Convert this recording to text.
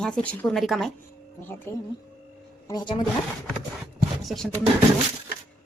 ह्या सेक्शन पूर्ण रिकाम आहे आणि ह्यातले आणि ह्याच्यामध्ये ना सेक्शन पूर्ण रिकाम आहे.